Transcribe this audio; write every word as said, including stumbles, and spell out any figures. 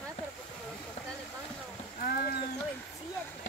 Pero como los costales van, no. Ah. Caben siete.